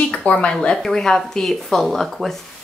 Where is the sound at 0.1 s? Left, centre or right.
Left.